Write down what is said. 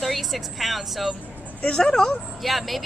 36 pounds, so. Is that all? Yeah, maybe.